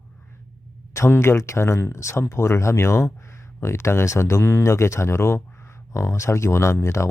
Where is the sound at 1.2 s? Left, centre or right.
Left.